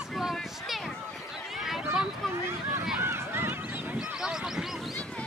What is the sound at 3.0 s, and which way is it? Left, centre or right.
Run, right.